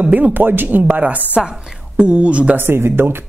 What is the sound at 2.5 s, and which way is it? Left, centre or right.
Speech, right.